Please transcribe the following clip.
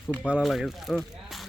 খুব ভালো লাগে তো।